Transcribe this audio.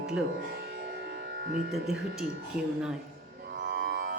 দেখল মৃতদেহটি কেউ নয়।